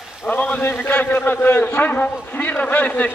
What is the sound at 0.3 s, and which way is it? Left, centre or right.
A man's voice, left.